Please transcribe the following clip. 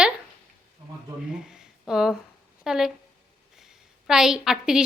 আমার জন্ম। ও, তাহলে প্রায় 38।